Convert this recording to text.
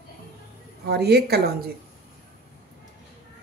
और ये कलौंजी।